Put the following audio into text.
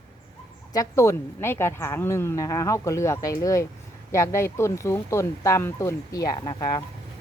จักต้นในกระถางหนึ่งนะคะเฮาก็เลือกได้เลย อยากได้ต้นสูงต้นต่ำต้นเตี้ยนะคะ